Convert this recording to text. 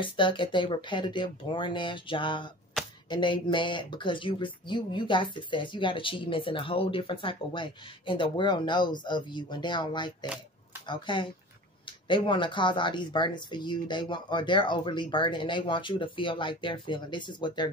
Stuck at their repetitive, boring ass job, and they mad because you got success, you got achievements in a whole different type of way, and the world knows of you, and they don't like that. Okay? They want to cause all these burdens for you. They want, or they're overly burdened, and they want you to feel like they're feeling. This is what they're